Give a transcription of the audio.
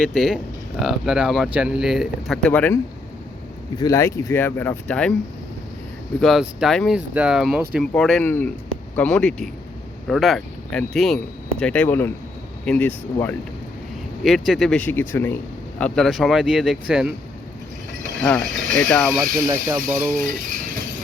পেতে আপনারা আমার চ্যানেলে থাকতে পারেন, if you like, if you have enough time, because time is the most important commodity, product and thing, যেটাই বলুন, in this world. এর চাইতে বেশি কিছু নেই। আপনারা সময় দিয়ে দেখছেন, হ্যাঁ, এটা আমার জন্য একটা বড়।